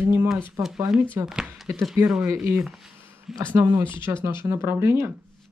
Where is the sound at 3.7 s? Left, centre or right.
Right.